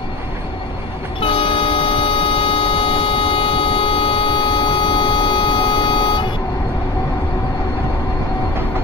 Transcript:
(no speech)